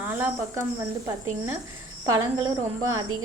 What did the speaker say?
நாலா பக்கம் வந்து பார்த்திங்கன்னா பழங்களும் ரொம்ப அதிகம்.